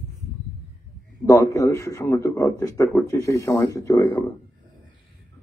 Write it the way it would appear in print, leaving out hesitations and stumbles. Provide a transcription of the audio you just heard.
দলকে আরো সুসংগঠিত করার চেষ্টা করছি, সেই সময় সে চলে গেল।